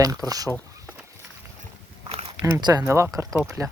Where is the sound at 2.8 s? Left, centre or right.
Right.